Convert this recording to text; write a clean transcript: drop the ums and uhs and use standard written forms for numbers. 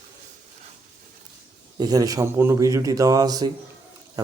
এখানে সম্পূর্ণ ভিডিওটি দেওয়া আছে।